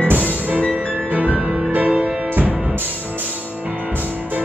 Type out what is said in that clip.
(no speech)